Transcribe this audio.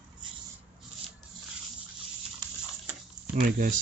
Alright guys.